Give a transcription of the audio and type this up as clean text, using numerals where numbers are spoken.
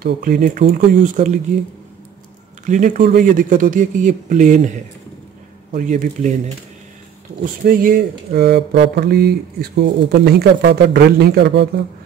तो clinic tool को use कर लीजिए। क्लिनिक टूल में ये दिक्कत होती है कि ये प्लेन है और ये भी प्लेन है, तो उसमें ये प्रॉपरली इसको ओपन नहीं कर पाता, ड्रिल नहीं कर पाता।